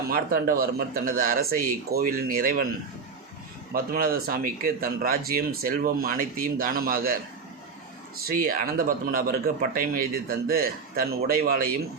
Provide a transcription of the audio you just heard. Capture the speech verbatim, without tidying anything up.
மார்த்தாண்டவர்மர் தனது அரசை இக்கோவிலின் இறைவன் பத்மநாப சாமிக்கு தன் ராஜ்யம், செல்வம் அனைத்தையும் தானமாக ஸ்ரீ அனந்த பத்மநாபருக்கு பட்டயம் எழுதி தந்து தன் உடைவாளையும்.